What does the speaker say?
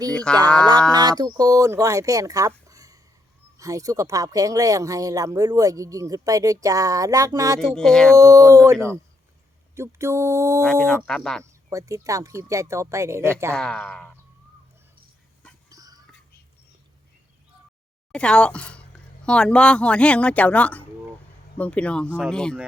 ดีจ้า รักนะทุกคน ขอให้แฟนคลับ ให้สุขภาพแข็งแรง ให้ร่ำรวยๆ ยิ่งๆ ขึ้นไปเด้อจ้า รักนะทุกคน จุ๊บจุ๊บ ไปพี่น้องกลับบ้าน กดติดตามคลิปยายต่อไปได้เลยจ้า เฒ่า ฮ้อนบ่ ฮ้อนแฮงเนาะเจ้าเนาะ เบิ่งพี่น้อง ฮ้อนแฮง